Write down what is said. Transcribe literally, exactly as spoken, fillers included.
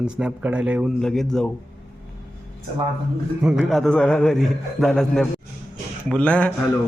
Snap काढायला येऊन लगेच जाऊ. चला आता. मग आता चला घरी, झाला स्नॅप. बोल ना. हॅलो.